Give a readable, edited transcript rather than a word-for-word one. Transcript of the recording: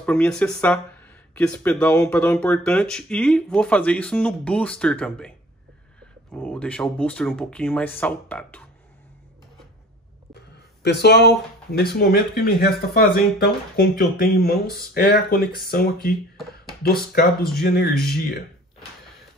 Para mim acessar que esse pedal é um pedal importante, e vou fazer isso no booster também. Vou deixar o booster um pouquinho mais saltado. Pessoal, nesse momento o que me resta fazer então, com o que eu tenho em mãos, é a conexão aqui dos cabos de energia.